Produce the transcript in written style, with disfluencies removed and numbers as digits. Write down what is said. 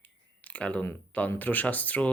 কারণ তন্ত্রশাস্ত্র।